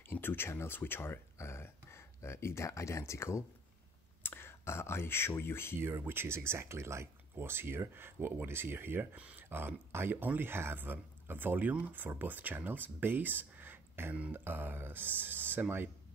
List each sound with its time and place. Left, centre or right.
0.1 s speech: left
4.2 s speech: left
6.0 s speech: right
14.1 s a sound: right
14.4 s speech: right